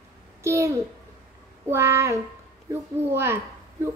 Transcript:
เก้ง กวาง ลูกวัว ลูก